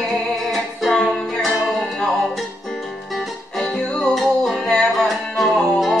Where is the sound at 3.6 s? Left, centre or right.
Centre.